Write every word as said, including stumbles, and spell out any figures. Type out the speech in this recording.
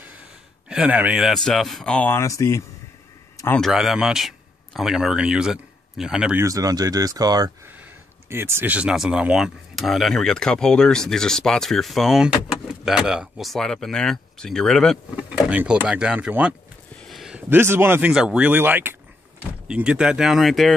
It doesn't have any of that stuff. All honesty, I don't drive that much. I don't think I'm ever gonna use it. You know, I never used it on J J's car. It's, it's just not something I want. Uh, down here we got the cup holders. These are spots for your phone that, uh, will slide up in there so you can get rid of it. You can pull it back down if you want. This is one of the things I really like. You can get that down right there.